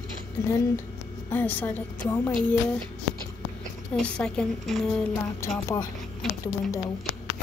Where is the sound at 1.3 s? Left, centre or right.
Centre.